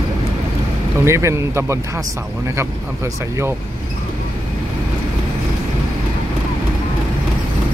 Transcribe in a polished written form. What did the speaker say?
ตรงนี้เป็นตำบลท่าเสานะครับอำเภอไทรโยค